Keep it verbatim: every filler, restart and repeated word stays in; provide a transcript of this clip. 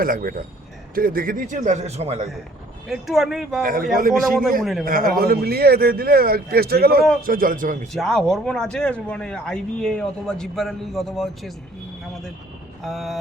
লাগবে এটা, ঠিক আছে, দেখে দিয়েছেন, ব্যাস, এর সময় লাগবে। একটু আপনি অ্যালকোহলের অ্যালকোহলে মিশিয়ে নিয়ে মধ্যে গুলে নেবেন, তাহলে ভালো অ্যালকোহলে মিলিয়ে এতে দিলে পেস্ট হয়ে গেল, যে কোনো সব জলের সঙ্গে মিশিয়ে। যা হরমোন আছে, মানে আইবিএ অথবা জিব্বারালিক অথবা হচ্ছে উম, আমাদের।